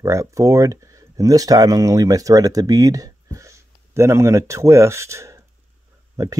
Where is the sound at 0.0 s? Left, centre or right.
Centre.